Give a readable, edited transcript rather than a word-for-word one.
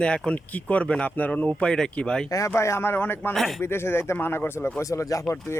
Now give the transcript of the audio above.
এখন কি করবেন, আপনার অন্য উপায়টা কি ভাই? হ্যাঁ ভাই, আমার অনেক মানুষ বিদেশে যাইতে মানা করছিল, কইছিল জাফর তুই।